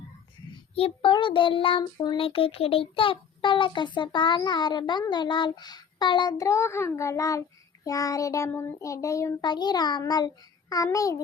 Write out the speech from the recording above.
இப்பொழுதெல்லாம் உனக்கு கிடைத்த பல கசப்பான அனுபவங்களால், பல துரோகங்களால் யாரிடமும் எதையும் பகிராமல் அமைதி.